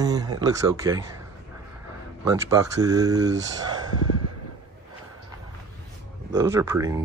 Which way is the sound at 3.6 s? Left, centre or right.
Centre.